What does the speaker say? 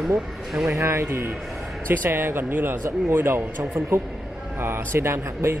2022 thì chiếc xe gần như là dẫn ngôi đầu trong phân khúc sedan hạng B.